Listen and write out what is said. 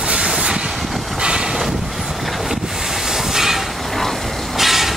(no speech)